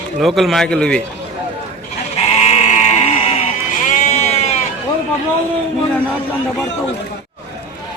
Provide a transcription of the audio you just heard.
Local మేకలు ఇవి.